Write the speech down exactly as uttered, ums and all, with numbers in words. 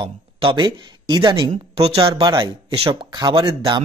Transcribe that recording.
তবে ইদানিং প্রচার বাড়ায় এসব খাবারের দাম।